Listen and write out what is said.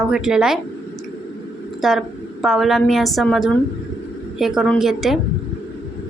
घेतलेला आहे. तर पावला मी असं मधून हे करून घेते.